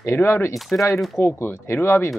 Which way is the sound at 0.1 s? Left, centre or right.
Left.